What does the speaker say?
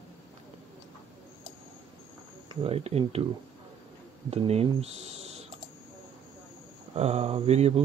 right into the names variable.